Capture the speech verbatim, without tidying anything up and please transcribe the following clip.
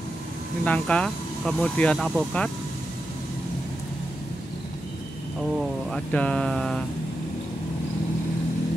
Ini nangka, kemudian apokat. Oh, ada.